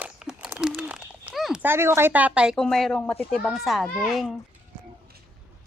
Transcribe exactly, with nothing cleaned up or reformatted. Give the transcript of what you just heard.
Sabi ko kay tatay kung mayroong matitibang saging.